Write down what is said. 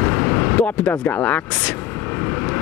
Top das galáxias.